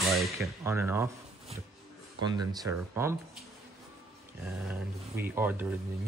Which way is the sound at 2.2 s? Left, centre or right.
Centre.